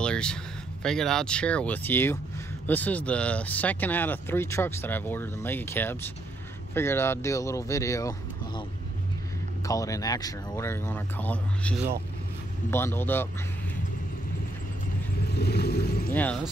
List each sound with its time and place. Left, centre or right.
0.0 s a sound: centre
0.8 s speech: centre
9.7 s speech: centre
15.2 s speech: left
16.1 s speech: centre